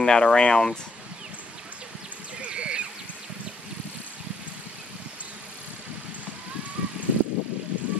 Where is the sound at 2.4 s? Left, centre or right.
Right.